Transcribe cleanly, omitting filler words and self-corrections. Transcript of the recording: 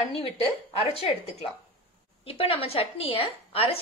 தண்ணி விட்டு அரைச்சு எடுத்துக்கலாம். இப்போ நம்ம சட்னியை அரைச்சு